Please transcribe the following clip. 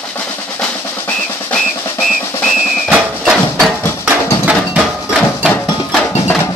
(no speech)